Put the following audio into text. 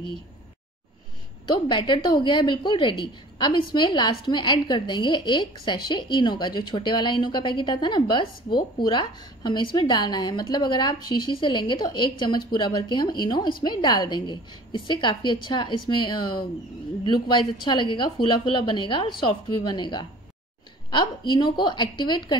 तो बैटर तो हो गया है बिल्कुल रेडी। अब इसमें लास्ट में ऐड कर देंगे एक सैशे इनो का, जो छोटे वाला इनो का पैकेट आता है ना, बस वो पूरा हमें इसमें डालना है। मतलब अगर आप शीशी से लेंगे तो एक चम्मच पूरा भर के हम इनो इसमें डाल देंगे। इससे काफी अच्छा इसमें लुक वाइज अच्छा लगेगा, फूला फूला बनेगा और सॉफ्ट भी बनेगा। अब इनो को एक्टिवेट करने